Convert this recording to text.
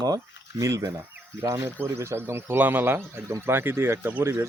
মিলবে না। গ্রামের পরিবেশ একদম খোলামেলা, একদম প্রাকৃতিক একটা পরিবেশ।